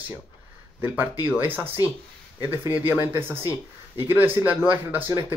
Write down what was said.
Del partido. Es así, es definitivamente es así. Y quiero decirle a las nuevas generaciones, este